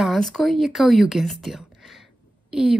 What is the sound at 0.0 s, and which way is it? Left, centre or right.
A woman's voice, centre.